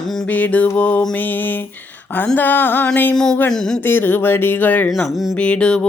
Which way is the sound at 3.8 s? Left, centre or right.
Left.